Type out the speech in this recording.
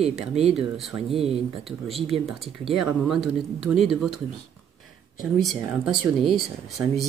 Et permet de soigner une pathologie bien particulière à un moment donné de votre vie. Jean-Louis, c'est un passionné, sa musique.